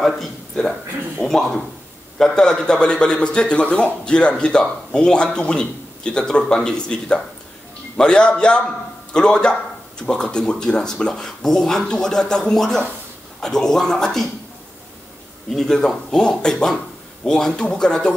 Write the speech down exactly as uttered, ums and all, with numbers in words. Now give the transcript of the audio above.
Mati, betul tak? Rumah tu. Katalah kita balik-balik masjid, tengok-tengok jiran kita, burung hantu bunyi. Kita terus panggil isteri kita. Mariam, Yam, keluar jap. Cuba kau tengok jiran sebelah. Burung hantu ada atas rumah dia. Ada orang nak mati. Ini kita tahu. Oh, eh bang, burung hantu bukan atas.